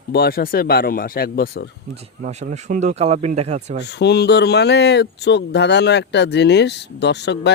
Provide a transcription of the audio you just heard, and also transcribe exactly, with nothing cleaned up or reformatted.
বয়স আছে বারো মাস, এক বছর। জি মাশাআল্লাহ, সুন্দর কালার প্রিন্ট দেখা যাচ্ছে ভাই। সুন্দর মানে চোখ ধাঁধানো একটা জিনিস দর্শক ভাই।